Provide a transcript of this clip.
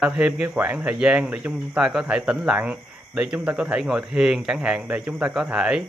Thêm cái khoảng thời gian để chúng ta có thể tĩnh lặng, để chúng ta có thể ngồi thiền chẳng hạn, để chúng ta có thể.